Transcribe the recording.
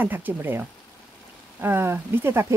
닥짐을 해요. 밑에 다.